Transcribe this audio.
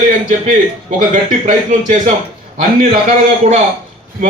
అని చెప్పి ఒక గట్టి ప్రయత్నం చేశాం. అన్ని రకాలుగా కూడా.